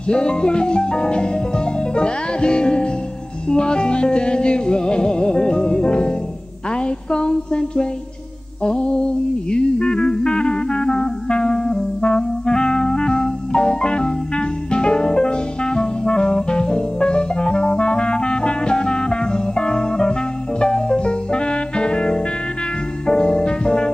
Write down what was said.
The that was meant and rose. I concentrate on you.